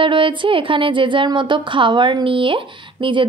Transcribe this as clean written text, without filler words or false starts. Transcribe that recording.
রয়েছে এখানে যে যার মতো খাবার নিয়ে নিজেদের।